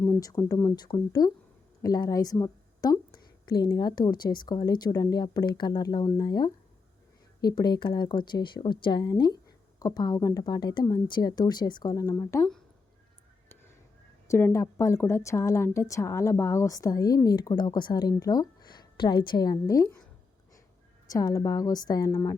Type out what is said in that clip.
ముంచుకుంటూ ముంచుకుంటూ ఇలా రైస్ మొత్తం క్లీన్గా తూడ్చేసుకోవాలి. చూడండి అప్పుడు ఏ కలర్లో ఉన్నాయో ఇప్పుడు ఏ కలర్కి వచ్చాయని ఒక పావు గంట పాటు అయితే మంచిగా తూడ్చేసుకోవాలన్నమాట. చూడండి అప్పాలు కూడా చాలా అంటే చాలా బాగా వస్తాయి. మీరు కూడా ఒకసారి ఇంట్లో ట్రై చేయండి, చాలా బాగా వస్తాయి అన్నమాట.